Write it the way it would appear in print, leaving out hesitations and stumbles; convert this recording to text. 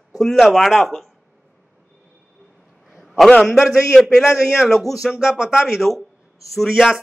ખુલ્લા વાડા હોય. હવે અંદર જઈએ પેલા જ અહીંયા લઘુ શંકા પતાવી દઉં. સૂર્યાસ્ત.